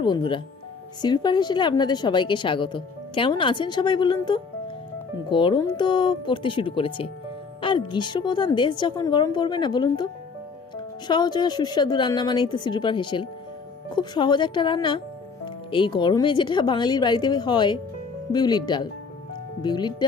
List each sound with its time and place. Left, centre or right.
0.0 s a woman's voice: centre
11.1 s a woman's voice: centre